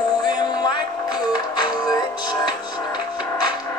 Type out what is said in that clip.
Moving like a bullet train.